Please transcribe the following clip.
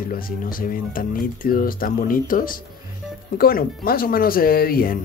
Así no se ven tan nítidos, tan bonitos. Aunque bueno, más o menos se ve bien.